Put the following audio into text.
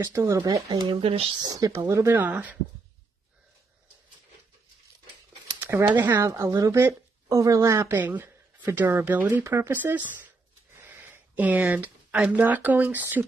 Just a little bit. I am going to snip a little bit off. I'd rather have a little bit overlapping for durability purposes. And I'm not going super